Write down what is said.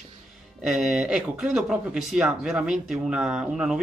Ecco, credo proprio che sia veramente una novità.